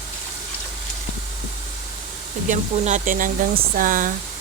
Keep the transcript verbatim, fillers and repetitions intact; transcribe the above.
Lagyan po natin hanggang sa